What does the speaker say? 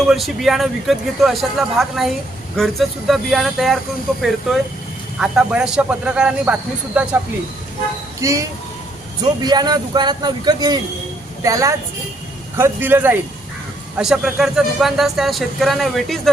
वर्षी बियाणं विकत घेतो अशातला भाग नाही, घरचं सुद्धा बियाणं तयार करून तो पेरतोय. आता बऱ्याचशा पत्रकारांनी बातमीसुद्धा छापली की जो बियाणं दुकानातनं विकत येईल त्यालाच खत दिलं जाईल, अशा प्रकारचा दुकानदार त्या शेतकऱ्यांना वेठीस.